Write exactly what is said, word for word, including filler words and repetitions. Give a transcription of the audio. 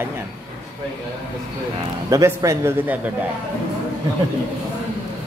Yan. Ah, the best friend will never die.